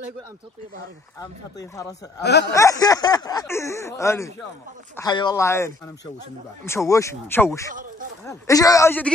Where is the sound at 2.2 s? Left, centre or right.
Left.